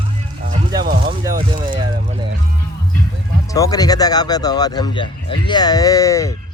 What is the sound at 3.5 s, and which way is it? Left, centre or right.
A man's voice, centre.